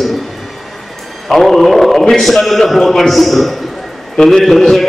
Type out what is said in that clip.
ಅವರು ಅಮಿತ್ ಶಾ ಫೋನ್ ಮಾಡಿಸಿದ್ರು. ಚಂದ್ರಶೇಖರ್.